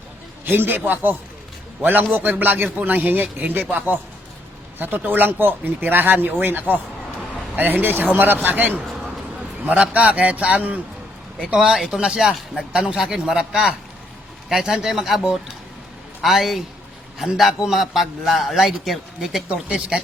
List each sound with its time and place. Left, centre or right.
0.4 s a man's voice: right
11.3 s a man's voice: centre
16.2 s a man's voice: centre
19.6 s a man's voice: right